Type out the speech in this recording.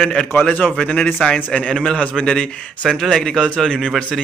At College of Veterinary Science and Animal Husbandry, Central Agricultural University,